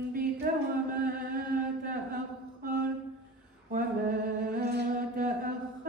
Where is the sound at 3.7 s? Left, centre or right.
Right.